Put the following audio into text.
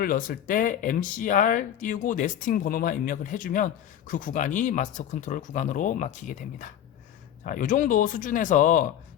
넣었을 때 MCR 띄우고 nesting 번호만 입력을 해주면 그 구간이 master control 구간으로 막히게 됩니다. 자, 요 정도 수준에서.